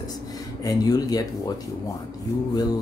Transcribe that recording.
And you'll get what you want. You will